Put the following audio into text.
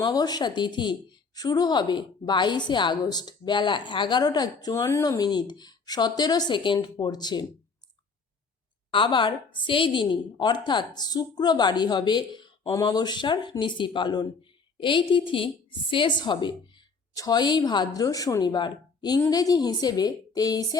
অমাবস্যা তিথি শুরু হবে 22শে আগস্ট বেলা 11টা 54 মিনিট 17 সেকেন্ড পড়ছে। আবার সেই দিনই অর্থাৎ শুক্রবারই হবে অমাবস্যার নিশি পালন। এই তিথি শেষ হবে 6ই ভাদ্র শনিবার, ইংরেজি হিসেবে 23শে।